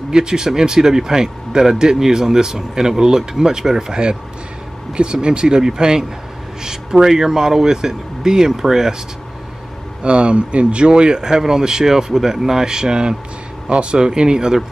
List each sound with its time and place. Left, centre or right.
0.1 s speech: centre
10.0 s speech: right